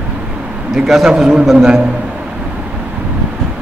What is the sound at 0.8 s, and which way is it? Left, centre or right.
Speech, centre.